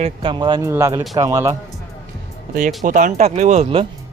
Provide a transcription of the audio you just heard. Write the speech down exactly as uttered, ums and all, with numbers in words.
कामगार आणि लागलेत कामाला. आता एक पोत आणून टाकले वरलं.